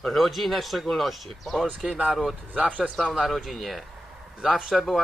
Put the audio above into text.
Rodzinę w szczególności. Polski naród zawsze stał na rodzinie. Zawsze była.